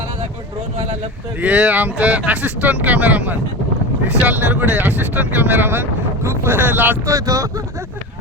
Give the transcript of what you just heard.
Drone वाला लपतोय. हे आमचे असिस्टंट कॅमेरामन विशाल निरगुडे, असिस्टंट कॅमेरामन, खूप लाजतोय तो.